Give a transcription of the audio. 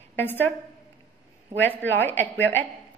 Benson, West Lloyd as well as.